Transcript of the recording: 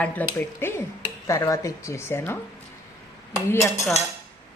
దాంట్లో పెట్టి తర్వాత ఇచ్చేసాను. ఈ యొక్క.